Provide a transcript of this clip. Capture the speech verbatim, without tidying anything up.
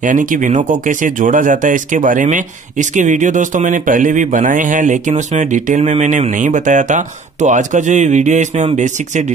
यानी कि भिन्नों को कैसे जोड़ा जाता है इसके बारे में। इसके वीडियो दोस्तों मैंने पहले भी बनाए हैं, लेकिन उसमें डिटेल में मैंने नहीं बताया था। तो आज का जो ये वीडियो है इसमें हम बेसिक से।